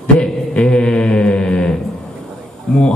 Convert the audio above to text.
で、もう。